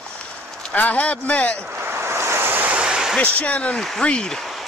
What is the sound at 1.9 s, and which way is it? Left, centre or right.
Waves, right.